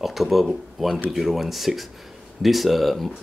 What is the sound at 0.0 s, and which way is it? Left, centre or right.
Speech, centre.